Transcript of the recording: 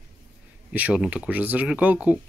Еще одну такую же зажигалку.